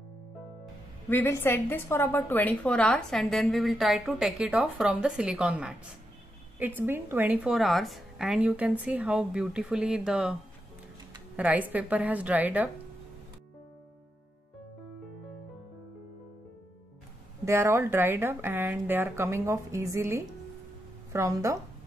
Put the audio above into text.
We will set this for about 24 hours and then we will try to take it off from the silicone mats. It's been 24 hours and you can see how beautifully the rice paper has dried up. They are all dried up and they are coming off easily from the